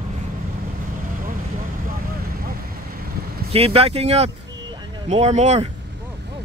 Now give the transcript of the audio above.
Keep backing up. More, more.